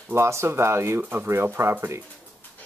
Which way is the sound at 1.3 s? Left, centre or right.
Right.